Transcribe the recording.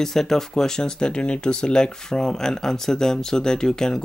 Set of questions that you need to select from and answer them so that you can